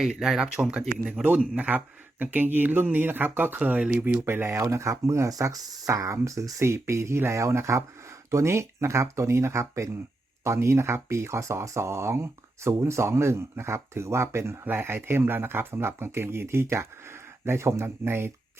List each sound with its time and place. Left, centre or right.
0.0 s speech: centre
1.2 s a man's voice: centre
1.5 s speech: right
3.6 s speech: right
4.3 s speech: right
4.5 s speech: right
5.3 s speech: right
14.6 s speech: right